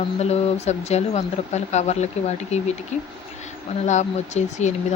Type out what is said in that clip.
100 సబ్జాలు, 100 రూపాయల కవర్లకి వాటికి వీటికి మన లాభం వచ్చేసి 800.